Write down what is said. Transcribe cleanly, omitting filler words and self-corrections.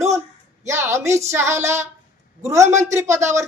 म्हणून या अमित शहाला गृहमंत्री पदावर.